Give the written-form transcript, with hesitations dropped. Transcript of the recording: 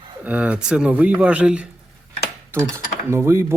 Це новий важіль, тут новий.